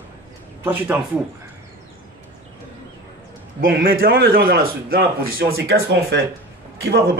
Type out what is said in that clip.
Toi, tu t'en fous. Bon, maintenant, on est dans la position, c'est qu'est-ce qu'on fait? Qui va préparer?